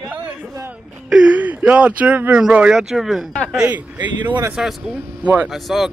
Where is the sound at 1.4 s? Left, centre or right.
Right.